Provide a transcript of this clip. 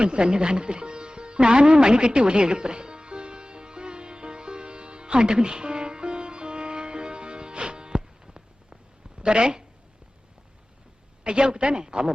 உன் சன்னிதானத்துல நானே மணி கட்டி ஒலி எழுப்புறேன். ஆண்டவனே. துரை, ஐயாவுக்கு தானே? ஆமா.